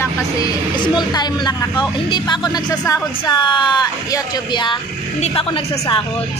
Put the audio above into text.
Kasi small time lang ako. Hindi pa ako nagsasahod sa YouTube ya. Hindi pa ako nagsasahod.